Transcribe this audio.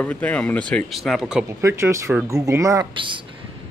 Everything. I'm gonna snap a couple pictures for Google Maps.